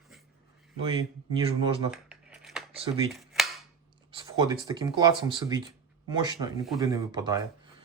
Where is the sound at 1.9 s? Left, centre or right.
Centre.